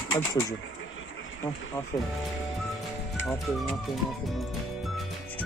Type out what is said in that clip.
Hadi çocuğum. Hah, aferin. Aferin, aferin, aferin, aferin.